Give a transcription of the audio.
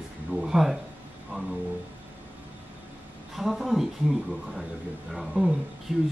ですけど、はい。ただ単に筋肉が硬いだけやったら、90